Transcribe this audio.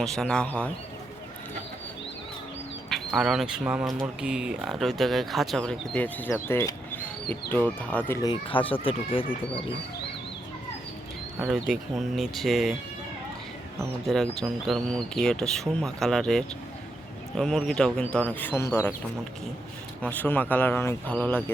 সমস্যা না হয়। আর অনেক সময় আমার মুরগি আর ওই জায়গায় খাঁচা রেখে দিয়েছি, যাতে একটু ধাওয়া দিলেই খাঁচাতে ঢুকিয়ে দিতে পারি। আর ওই দেখুন নিচে আমাদের একজনকার মুরগি, এটা সুরমা কালারের। ওই মুরগিটাও কিন্তু অনেক সুন্দর একটা মুরগি। আমার সুরমা কালার অনেক ভালো লাগে।